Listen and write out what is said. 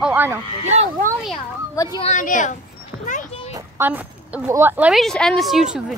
Oh, I know. Yo, Romeo, what do you want to do? Let me just end this YouTube video.